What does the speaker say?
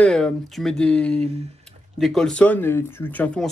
Tu mets des colsons et tu tiens tout en.